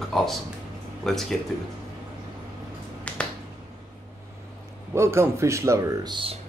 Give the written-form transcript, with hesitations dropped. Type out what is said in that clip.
Awesome. Let's get to it. Welcome, fish lovers.